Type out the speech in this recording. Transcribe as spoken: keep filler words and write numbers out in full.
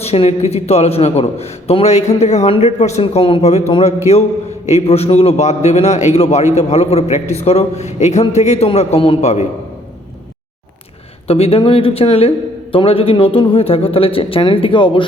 সেনের কৃতিত্ব আলোচনা করো। তোমরা এখান থেকে hundred percent common পাবে। তোমরা কেউ এই প্রশ্নগুলো বাদ দেবে না। এগুলো বাড়িতে ভালো করে প্র্যাকটিস করো, এখান থেকেই তোমরা কমন পাবে। তো বিদ্যাঙ্গন ইউটিউব চ্যানেলে তোমরা যদি নতুন হয়ে থাকো, তাহলে চ্যানেলটিকে অবশ্যই।